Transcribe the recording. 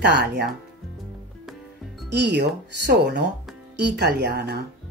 Italia. Io sono italiana.